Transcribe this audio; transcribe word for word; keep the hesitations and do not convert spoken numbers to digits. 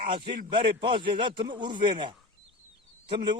Asil beri pasê de tim Urfê ne. Tim li.